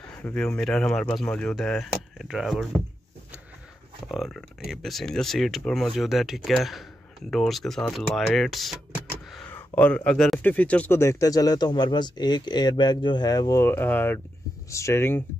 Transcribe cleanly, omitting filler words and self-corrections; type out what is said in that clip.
View mirror हमारे पास मौजूद है, ड्राइवर और ये पैसेंजर सीट पर मौजूद है, ठीक है। डोर्स के साथ लाइट्स। और अगर सेफ्टी फीचर्स को देखते चले तो हमारे पास एक एयरबैग जो है वो स्टीयरिंग।